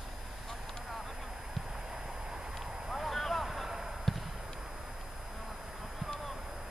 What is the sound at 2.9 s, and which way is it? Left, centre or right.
Vehicle, centre.